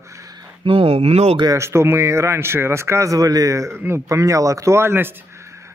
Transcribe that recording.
Ну, многое, что мы раньше рассказывали, ну, поменяло актуальность.